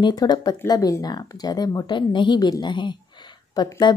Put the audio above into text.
इन्हें थोड़ा पतला बेलना, आप ज़्यादा मोटा नहीं बेलना है, पतला।